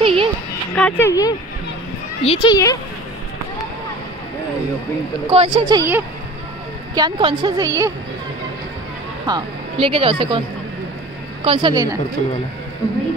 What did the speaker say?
चाहिए? कहाँ चाहिए? ये चाहिए? कौन सा चाहिए? क्या कौन सा चाहिए? हाँ, लेके जाओ उसे। कौन कौन सा लेना है? पर्पल वाला।